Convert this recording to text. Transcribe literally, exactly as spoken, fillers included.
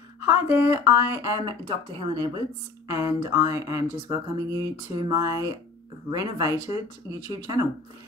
Hi there, I am Doctor Helen Edwards and I am just welcoming you to my renovated YouTube channel.